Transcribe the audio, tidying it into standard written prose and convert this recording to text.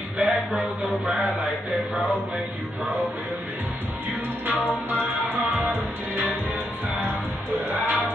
Back roads don't ride like that road when you roll with me. You broke my heart a million times, but I.